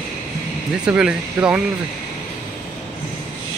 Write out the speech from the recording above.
Di sobi ole, di dong.